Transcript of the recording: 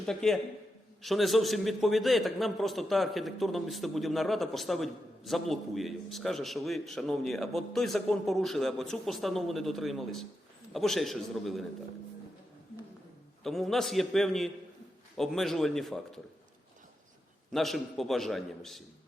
Таке, що не зовсім відповідає, так нам просто та архітектурно-містобудівна рада поставить, заблокує його. Скаже, що ви, шановні, або той закон порушили, або цю постанову не дотримались, або ще щось зробили не так. Тому в нас є певні обмежувальні фактори нашим побажанням усім.